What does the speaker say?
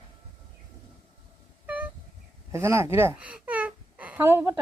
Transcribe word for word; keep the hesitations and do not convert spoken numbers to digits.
হয়েছে না কিরা? থামো।